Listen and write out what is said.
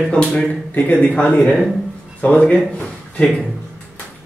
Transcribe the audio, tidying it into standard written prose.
Complete, ठीक है, दिखा नहीं रहे, समझ गए, ठीक है।